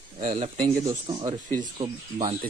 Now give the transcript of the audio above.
लपटेंगे दोस्तों और फिर इसको बांधते।